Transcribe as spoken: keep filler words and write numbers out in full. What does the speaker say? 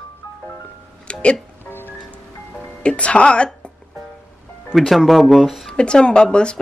It, it's hot. With some bubbles. With some bubbles.